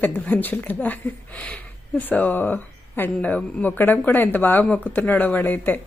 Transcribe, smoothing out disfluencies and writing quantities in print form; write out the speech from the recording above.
పెద్ద మనుషులు కదా. సో అండ్ మొక్కడం కూడా ఎంత బాగా మొక్కుతున్నాడో వాడైతే.